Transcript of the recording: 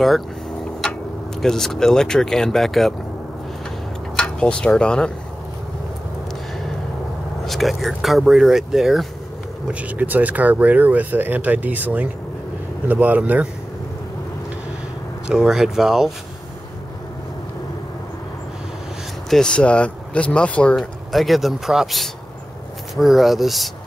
Start, because it's electric and backup pull start on it. It's got your carburetor right there, which is a good sized carburetor with anti-dieseling in the bottom there. It's overhead valve. This muffler, I give them props for this.